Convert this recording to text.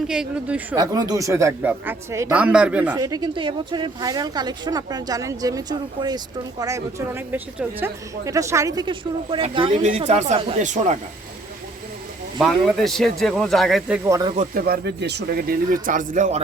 এগুলো 200? এখনো 200 থাকবে আপু। আচ্ছা, এটা দাম বাড়বে না। 200। এটা কিন্তু এবছরের ভাইরাল কালেকশন, আপনারা জানেন জেমিচুর উপরে স্টোন করা এবছর অনেক বেশি চলছে। এটা শাড়ি থেকে শুরু করে ডেলিভারি চার্জ আপু 150 টাকা। বাংলাদেশের যে কোনো জায়গায় থেকে অর্ডার করতে পারবে, 150 টাকা ডেলিভারি চার্জ দিলে অর্ডার।